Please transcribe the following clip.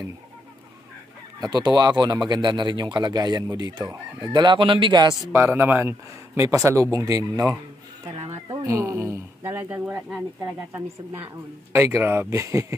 Natutuwa ako na maganda na rin yung kalagayan mo dito. Nagdala ako ng bigas para naman may pasalubong din, no? Salamat to. Talagang wala nga talaga kami sugnaon. Ay, grabe.